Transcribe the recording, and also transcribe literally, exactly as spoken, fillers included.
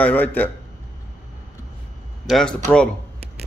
Right there. That's the problem.